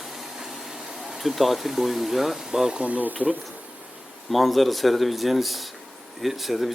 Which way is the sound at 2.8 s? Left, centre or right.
Right.